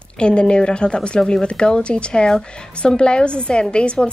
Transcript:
In the nude. I thought that was lovely with the gold detail. Some blouses in. These ones